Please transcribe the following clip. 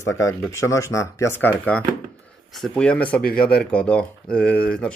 Taka jakby przenośna piaskarka. Wsypujemy sobie wiaderko do, znaczy